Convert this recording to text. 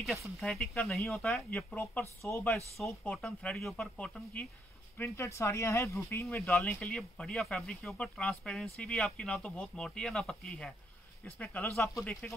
या सिंथेटिक का नहीं होता है, ये proper 100 bye 100 cotton thread के ऊपर कॉटन की प्रिंटेड साड़ियां हैं, रूटीन में डालने के लिए बढ़िया फैब्रिक के ऊपर। ट्रांसपेरेंसी भी आपकी ना तो बहुत मोटी है ना पतली है। इसमें कलर्स आपको देखने को।